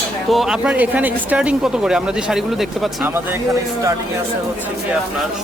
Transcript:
তো আপনার এখানে স্টার্টিং কত করে আমরা যে শাড়িগুলো দেখতে পাচ্ছি? আমাদের এখানে স্টার্টিং আছে হচ্ছে কি আপনার।